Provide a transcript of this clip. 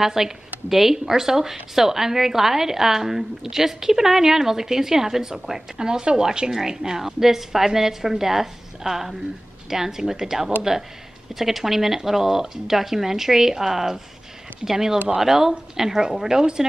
Past like day or so. So I'm very glad. Just keep an eye on your animals. Like, things can happen so quick. I'm also watching right now this 5 Minutes from Death, Dancing with the Devil. It's like a 20-minute little documentary of Demi Lovato and her overdose and